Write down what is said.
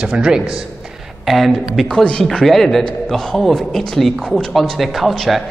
Different drinks. And because he created it, the whole of Italy caught onto their culture.